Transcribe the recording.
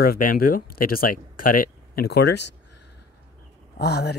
Of bamboo. They just like cut it into quarters. Oh, that